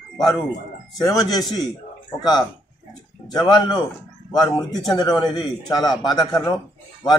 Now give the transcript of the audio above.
వారు సేవ చేసి ఒక జవాన్లు వారు మృతి చెందడం అనేది చాలా బాధాకరం. వారి.